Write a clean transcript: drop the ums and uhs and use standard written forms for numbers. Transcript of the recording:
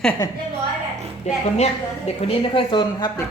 เรียบร้อยแบบ เด็กคนเนี้ย เด็กคนนี้ไม่ค่อยซนครับเด็ก